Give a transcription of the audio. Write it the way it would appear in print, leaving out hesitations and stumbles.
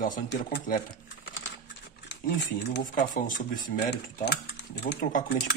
Inteira completa. Enfim, não vou ficar falando sobre esse mérito, tá? Eu vou trocar com lente.